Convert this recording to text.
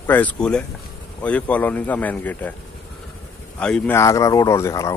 का स्कूल है और ये कॉलोनी का मेन गेट है। अभी मैं आगरा रोड और दिखा रहा हूँ।